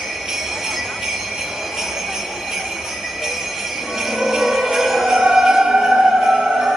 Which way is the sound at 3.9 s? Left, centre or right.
Centre.